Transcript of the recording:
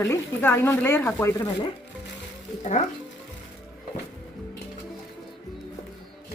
ಈಗ ಇನ್ನೊಂದು ಲೇಯರ್ ಹಾಕುವ ಇದ್ರ ಮೇಲೆ ಈ ಥರ.